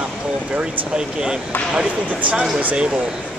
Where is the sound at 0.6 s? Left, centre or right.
Centre.